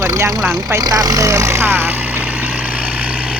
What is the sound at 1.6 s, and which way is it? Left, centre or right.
Vehicle, right.